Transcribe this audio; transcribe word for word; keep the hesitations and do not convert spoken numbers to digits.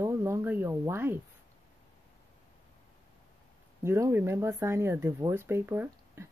No longer your wife. You don't remember signing a divorce paper?